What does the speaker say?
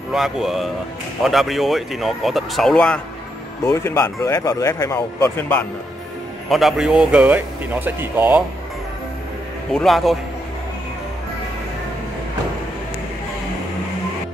Loa của Honda Brio ấy thì nó có tận 6 loa đối với phiên bản RS và RS hai màu, còn phiên bản Honda Brio G ấy thì nó sẽ chỉ có 4 loa thôi.